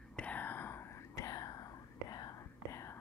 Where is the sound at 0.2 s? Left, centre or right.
Left.